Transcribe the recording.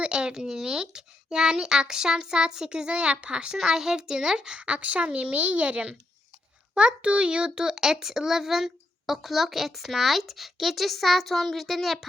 Evening? Yani akşam saat 8'de ne yaparsın? I have dinner. Akşam yemeği yerim. What do you do at 11 o'clock at night? Gece saat 11'de ne yaparsın?